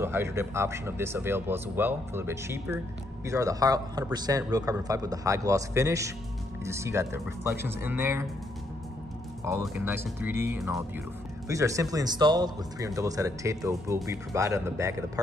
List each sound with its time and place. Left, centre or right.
0.0 s speech: centre
9.4 s speech: centre